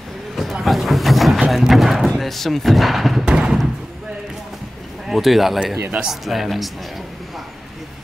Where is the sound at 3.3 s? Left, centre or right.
Centre.